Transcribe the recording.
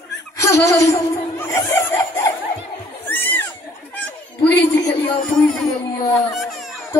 बुझ गेलियो, बुझ गेलियो।